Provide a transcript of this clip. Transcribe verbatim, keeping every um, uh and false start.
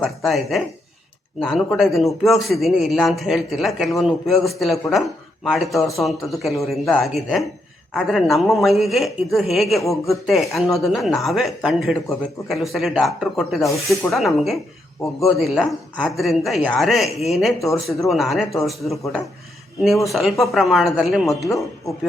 ಬರ್ತಾ ಇದೆ. ನಾನು ಕೂಡ ಇದನ್ನು ಉಪಯೋಗಿಸಿದ್ದೀನಿ, ಇಲ್ಲ ಅಂತ ಹೇಳ್ತಿಲ್ಲ. ಕೆಲವೊಂದು ಉಪಯೋಗಿಸ್ತಿಲ್ಲ ಕೂಡ ಮಾಡಿ ತೋರಿಸೋವಂಥದ್ದು ಕೆಲವರಿಂದ ಆಗಿದೆ. ಆದರೆ ನಮ್ಮ ಮೈಗೆ ಇದು ಹೇಗೆ ಒಗ್ಗುತ್ತೆ ಅನ್ನೋದನ್ನು ನಾವೇ ಕಂಡು ಹಿಡ್ಕೋಬೇಕು. ಕೆಲವು ಸಲ ಡಾಕ್ಟ್ರು ಕೊಟ್ಟಿದ್ದ ಔಷಧಿ ಕೂಡ ನಮಗೆ ಒಗ್ಗೋದಿಲ್ಲ. ಆದ್ದರಿಂದ ಯಾರೇ ಏನೇ ತೋರಿಸಿದ್ರು, ನಾನೇ ತೋರಿಸಿದ್ರು ಕೂಡ ನೀವು ಸ್ವಲ್ಪ ಪ್ರಮಾಣದಲ್ಲಿ ಮೊದಲು ಉಪಯೋಗ.